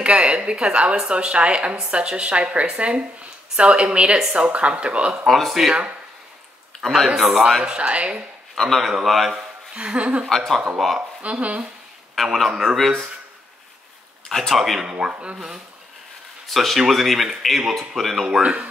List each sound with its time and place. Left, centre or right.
0.0 s a woman's voice: right
5.2 s speech: centre
7.2 s speech: centre
7.6 s a woman's voice: right
8.5 s speech: centre
9.8 s a woman's voice: right
10.2 s speech: centre
11.0 s a woman's voice: right
12.4 s speech: centre
14.3 s speech: centre
14.8 s speech: centre
16.4 s speech: centre
18.4 s a woman's voice: right